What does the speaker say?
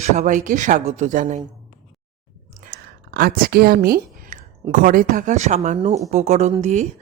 সবাইকে স্বাগত জানাই। আজকে আমি ঘরে থাকা সামান্য উপকরণ দিয়ে